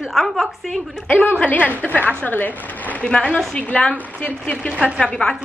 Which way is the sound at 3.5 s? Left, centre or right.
Left.